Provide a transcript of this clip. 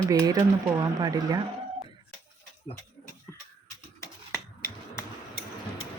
വേരൊന്നും പോകാൻ പാടില്ല.